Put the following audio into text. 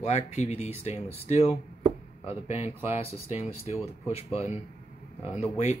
Black PVD stainless steel. The band clasp is stainless steel with a push button. And the weight